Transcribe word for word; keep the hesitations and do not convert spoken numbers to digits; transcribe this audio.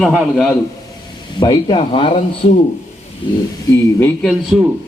Hall కాదు, బయట horns, ఈ వెహికల్స్.